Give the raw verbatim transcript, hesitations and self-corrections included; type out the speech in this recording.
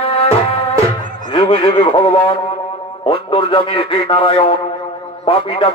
যুগে যুগে ভগবান অন্তর্যামী শ্রী নারায়ণ পাপিটা।